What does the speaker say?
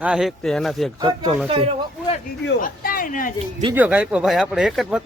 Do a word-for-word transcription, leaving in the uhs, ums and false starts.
આ એક તે એનાથી એક ચકતો નથી. ત્રીજો કાપ્યો ભાઈ, આપણે એક જ.